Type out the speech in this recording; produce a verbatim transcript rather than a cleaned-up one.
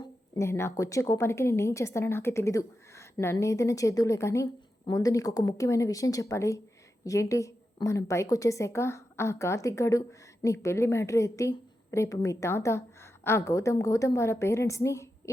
నేను నాకు వచ్చే కోపానికి నేనేం చేస్తానో నాకే తెలీదు. నన్ను ఏదైనా చేద్దులే, కానీ ముందు నీకు ఒక ముఖ్యమైన విషయం చెప్పాలి. ఏంటి? మనం పైకి వచ్చేసాక ఆ కార్తిక్ గాడు నీ పెళ్లి మ్యాటర్ ఎత్తి రేపు మీ తాత ఆ గౌతమ్ గౌతమ్ వాళ్ళ పేరెంట్స్ని.